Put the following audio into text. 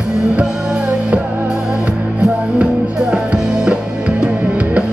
รักเธอ ทั้งใจ